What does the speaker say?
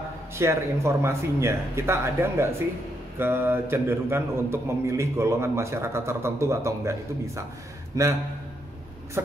share informasinya. Kita ada nggak sih kecenderungan untuk memilih golongan masyarakat tertentu atau enggak, itu bisa. Nah,